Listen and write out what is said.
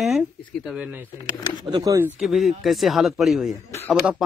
इसकी तबीयत नहीं सही है। और देखो इसकी भी कैसे हालत पड़ी हुई है। अब बताओ।